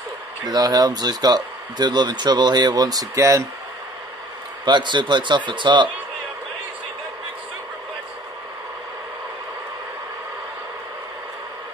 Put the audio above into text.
But now Helmsley's got Dude Love in trouble here once again. Back suplex off the top.